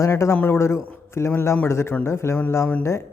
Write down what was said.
അതിനായിട്ട് നമ്മളിവിടെ ഒരു ഫിലമെൻറ്റ് ലാമ്പ് എടുത്തിട്ടുണ്ട്. ഫിലമെൻറ്റ് ലാമ്പിന്റെ